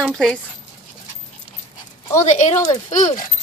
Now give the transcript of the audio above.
Please. Oh, they ate all their food.